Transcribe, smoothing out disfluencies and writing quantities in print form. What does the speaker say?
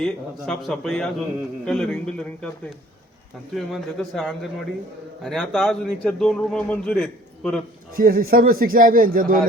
साफसफाई अजून कलरिंग बिलरिंग करता येईल. आणि तुम्ही म्हणता तसं अंगणवाडी आणि आता अजून याच्यात दोन रूम मंजूर आहेत परत. सर्व शिक्षा अभियानच्या दोन.